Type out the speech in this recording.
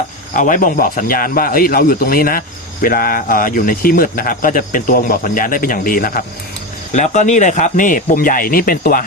เอาไว้บ่งบอกสัญญาณว่าเอ้ยเราอยู่ตรงนี้นะ เวลาอยู่ในที่มืดนะครับ ก็จะเป็นตัวบ่งบอกสัญญาณได้เป็นอย่างดีนะครับ แล้วก็นี่เลยครับนี่ปุ่มใหญ่นี่เป็นตัว